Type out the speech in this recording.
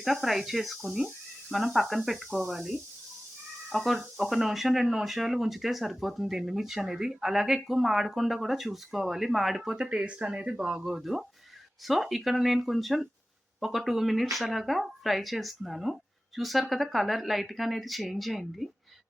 Fry చేసుకుని మనం పక్కన పెట్టుకోవాలి. ఒక నిమిషం 2 నిమిషాలు ఉంచితే సరిపోతుంది ఎండుమిర్చి అనేది. అలాగే ఎక్కువ మాడకుండా కూడా చూసుకోవాలి. మాడిపోతే టేస్ట్ అనేది బాగోదు. సో ఇక్కడ నేను కొంచెం ఒక 2 మినిట్స్ అలాగా ఫ్రై చేస్తున్నాను. చూసారు కదా, కలర్ లైట్గా అనేది చేంజ్ అయింది.